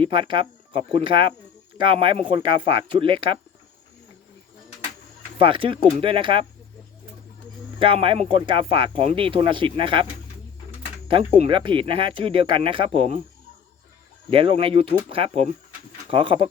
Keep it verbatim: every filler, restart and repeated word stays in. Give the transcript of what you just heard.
พิพัฒน์ครับ ขอบคุณครับก้าวไม้มงคลกาฝากชุดเล็กครับ ฝากชื่อกลุ่มด้วยนะครับ ก้าวไม้มงคลกาฝากของดีโทนสิทธิ์นะครับ ทั้งกลุ่มและเพจนะฮะชื่อเดียวกันนะครับผม เดี๋ยวลงใน YouTube ครับผม ขอขอบพระ